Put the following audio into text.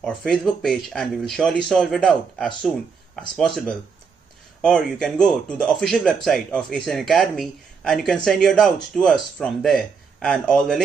or Facebook page and we will surely solve it out as soon as possible. Or you can go to the official website of Aacen Academy and you can send your doubts to us from there, and all the